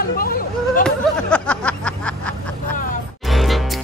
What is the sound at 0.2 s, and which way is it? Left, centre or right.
Chatter, left.